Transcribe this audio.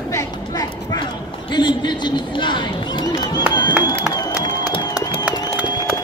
Respect black, brown, and indigenous lives.